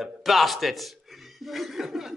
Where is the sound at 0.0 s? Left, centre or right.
Centre.